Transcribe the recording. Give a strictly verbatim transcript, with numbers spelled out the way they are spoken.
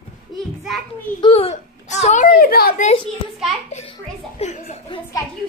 Exactly. Uh, sorry about this. See it in the sky? Where is it? Where is it? In the sky? Do you